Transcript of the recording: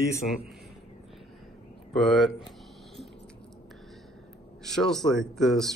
Decent, but shells like this